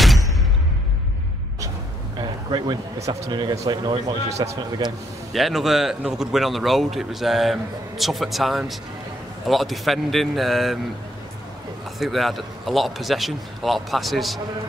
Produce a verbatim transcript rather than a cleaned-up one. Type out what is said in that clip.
Uh, great win this afternoon against Leyton Orient. What was your assessment of the game? Yeah, another another good win on the road. It was um, tough at times, a lot of defending. Um, I think they had a lot of possession, a lot of passes.